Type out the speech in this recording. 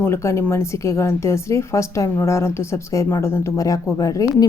ಮೂಲಕ ನಿಮ್ಮ ಅನಿಸಿಕೆಗಳನ್ನು ತಿಳಿಸ್ರಿ. ಫಸ್ಟ್ ಟೈಮ್ ನೋಡೋರಂತೂ ಸಬ್ಸ್ಕ್ರೈಬ್ ಮಾಡೋದಂತೂ ಮರ್ಯಾಕೆ ಹೋಗ್ಬೇಡ್ರಿ.